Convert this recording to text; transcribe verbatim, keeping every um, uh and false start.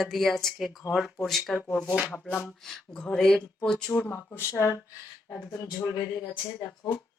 দিয়ে আজকে ঘর পরিষ্কার করব ভাবলাম। ঘরে প্রচুর মাকড়সার একদম ঝোল বেঁধে গেছে, দেখো।